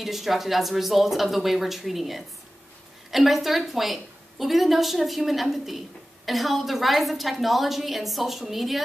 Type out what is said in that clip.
Destructed as a result of the way we're treating it. And my third point will be the notion of human empathy and how the rise of technology and social media